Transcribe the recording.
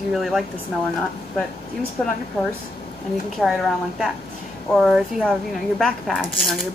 You really like the smell or not, but you can just put it on your purse and you can carry it around like that. Or if you have, you know, your backpack, you know, your